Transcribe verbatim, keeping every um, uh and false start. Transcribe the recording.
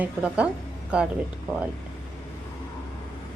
ఇక్కడ ఒక కాటు పెట్టుకోవాలి.